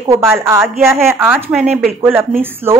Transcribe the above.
उबाल आ गया है। आंच मैंने बिल्कुल अपनी स्लो।